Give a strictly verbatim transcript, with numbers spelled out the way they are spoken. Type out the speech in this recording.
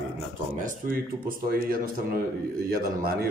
Na tom mestu i tu postoji jednostavno jedan manir.